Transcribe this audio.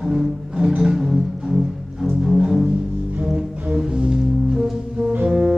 (no speech)